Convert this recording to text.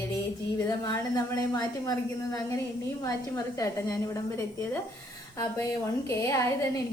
ജീവിതമാണ് നമ്മളെ മാറ്റിമറിക്കുന്നത്. അങ്ങനെ എന്നെയും മാറ്റിമറിച്ചാട്ടോ ഞാൻ ഇവിടം വരെ എത്തിയത്. അപ്പോൾ 1K ആയത് തന്നെ.